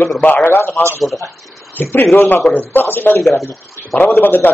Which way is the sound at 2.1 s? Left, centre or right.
Left.